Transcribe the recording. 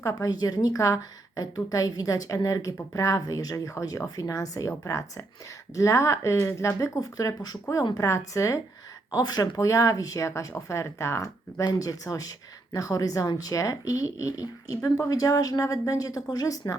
Października tutaj widać energię poprawy, jeżeli chodzi o finanse i o pracę. Dla byków, które poszukują pracy, owszem, pojawi się jakaś oferta, będzie coś na horyzoncie i bym powiedziała, że nawet będzie to korzystna.